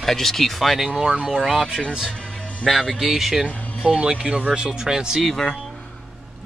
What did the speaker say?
I just keep finding more and more options. Navigation, HomeLink universal transceiver.